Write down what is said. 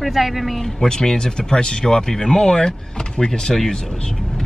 What does that even mean? Which means if the prices go up even more, we can still use those.